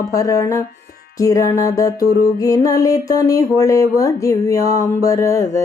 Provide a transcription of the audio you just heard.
ಕಿರಣದ ತುರುಗಿನಲಿ ತನಿ ಹೊಳೆವ ದಿವ್ಯಾಂಬರದ.